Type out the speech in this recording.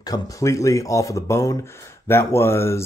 Completely off of the bone. That was